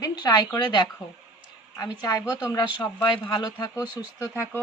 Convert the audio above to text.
Try করে দেখো। আমি চাইবো তোমরা সবাই ভালো থাকো, সুস্থ থাকো।